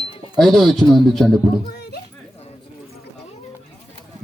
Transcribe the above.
ఐదో వచనం అందించండి ఇప్పుడు.